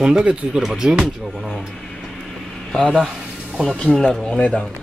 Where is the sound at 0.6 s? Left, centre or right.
Centre.